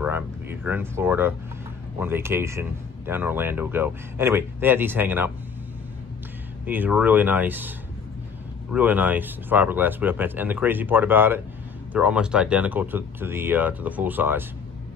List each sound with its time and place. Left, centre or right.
0.0 s speech: centre
6.6 s speech: centre
8.7 s speech: centre